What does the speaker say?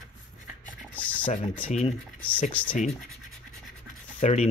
17, 16, 39.